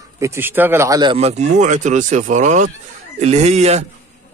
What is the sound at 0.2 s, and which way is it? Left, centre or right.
Speech, centre.